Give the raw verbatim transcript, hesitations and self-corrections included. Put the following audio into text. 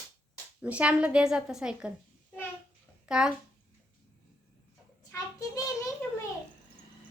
मग श्यामला दे जाता सायकल. नाही. का? छाती दिली की मी.